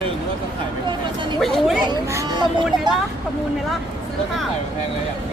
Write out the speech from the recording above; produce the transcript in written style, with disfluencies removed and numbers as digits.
หนึ่งว่าจะขายไป อุ้ยประมูลไหมล่ะประมูลไหมล่ะซื้อค่ะ ขายแพงเลยอยาก